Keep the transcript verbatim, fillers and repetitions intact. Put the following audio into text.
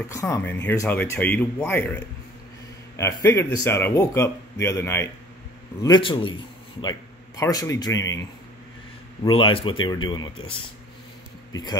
Common. Here's how they tell you to wire it. And I figured this out. I woke up the other night, literally, like partially dreaming, realized what they were doing with this. Because